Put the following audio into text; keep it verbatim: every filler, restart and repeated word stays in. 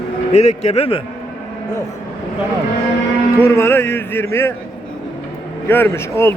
İnek gebe mi? Yok. Buradan aldım. Kurbana yüz yirmiye görmüş oldu.